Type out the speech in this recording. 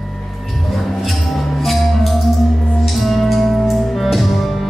(no speech)